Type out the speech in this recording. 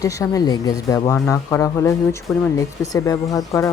এর সামনে leg rest ব্যবহার না করা হলেও হিউজ পরিমাণ লেগ স্পেসে ব্যবহার করা।